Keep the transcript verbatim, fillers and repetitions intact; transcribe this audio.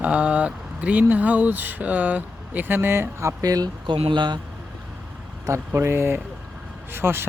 Green house, এখানে apple, কমলা, তারপরে শসা।